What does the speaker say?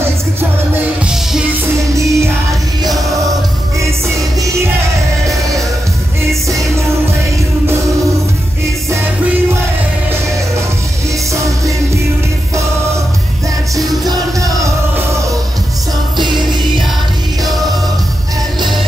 It's controlling me. It's in the audio, it's in the air, it's in the way you move, it's everywhere. It's something beautiful that you don't know. Something in the audio.